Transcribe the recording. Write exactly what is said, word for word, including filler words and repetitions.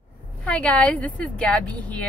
Hi guys, this is Gabby here.